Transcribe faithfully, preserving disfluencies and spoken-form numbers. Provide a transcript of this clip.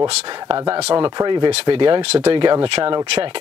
Uh, that's on a previous video, so do get on the channel, check.